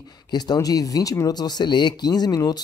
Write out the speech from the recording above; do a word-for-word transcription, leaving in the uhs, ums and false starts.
Questão de vinte minutos você lê, quinze minutos.